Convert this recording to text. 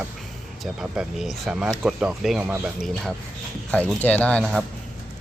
จะพับแบบนี้สามารถกดดอกเด้งออกมาแบบนี้นะครับ ไขกุญแจได้นะครับ